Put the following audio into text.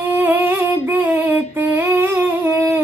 देते।